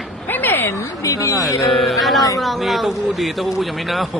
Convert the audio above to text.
ไม่เหม็นดีๆ เท่าไหร่เลย อ่ะลองลอง นี่เต้าหู้ดีเต้าหู้ยังไม่เน่า